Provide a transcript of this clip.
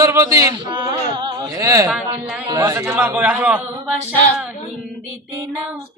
জন্মদিন। হ্যাঁ। বাংলায় ভালোবাসা, হিন্দিতে নাও।